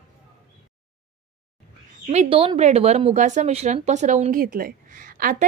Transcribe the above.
मी 2 ब्रेडवर मुगाचं मिश्रण पसरवून घेतलंय. आता